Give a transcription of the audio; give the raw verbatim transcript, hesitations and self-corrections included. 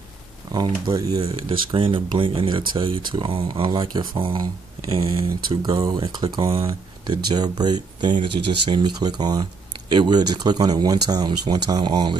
Um, but yeah, the screen will blink and it'll tell you to um, unlock your phone and to go and click on the jailbreak thing that you just seen me click on. It will just click on it one time, it's one time only.